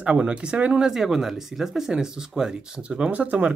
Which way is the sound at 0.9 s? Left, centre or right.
Centre.